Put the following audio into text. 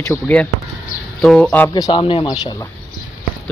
छुप गया, तो आपके सामने है माशाल्लाह। तो।